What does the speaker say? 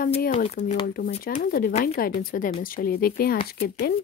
Family, I welcome you all to my channel the divine guidance with MS। चलिए देखते हैं आज के दिन।